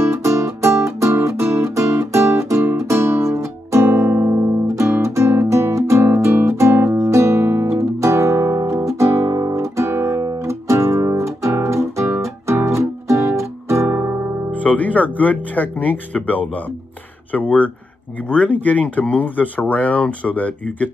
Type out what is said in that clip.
So these are good techniques to build up. So we're really getting to move this around so that you get